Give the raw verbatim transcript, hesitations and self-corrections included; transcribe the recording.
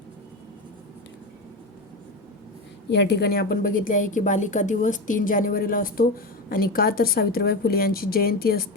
या ठिकाणी आपण बघितले आहे की बालिका दिवस तीन जानेवारीला असतो आणि का तर सावित्रीबाई फुले यांची जयंती असते.